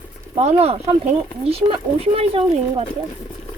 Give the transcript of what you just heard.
많아. 한 120마리, 50마리 정도 있는 것 같아요.